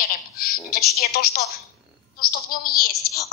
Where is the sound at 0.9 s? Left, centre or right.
Left.